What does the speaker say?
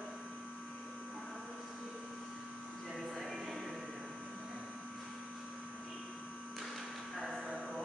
Jenny's like, that is so cool.